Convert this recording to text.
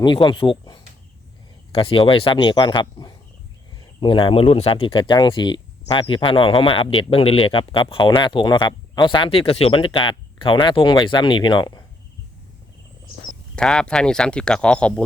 มีความสุข กะเสียวไว้ซับนี้ก่อนครับ มื้อหน้ามื้อรุ่นสามทิศกะจังสิพาพี่พาน้องเขามาอัปเดตเบื้องเรื่อยๆครับกับเขาหน้าทงเนาะครับเอาสามทิศกะเสียวบรรยากาศเขาหน้าทงไว้ซ้ำนี่พี่น้อง ครับท่านี้สามทิศกะขอขอบบุญ